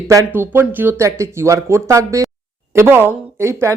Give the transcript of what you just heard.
Pan 2.0-তে একটি QR code থাকবে এবং এই প্যান।